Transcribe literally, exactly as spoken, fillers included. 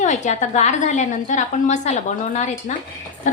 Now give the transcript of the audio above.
ठेवायचे. आता गार झाल्यानंतर आपण मसाला बनवणार आहेत ना, तर.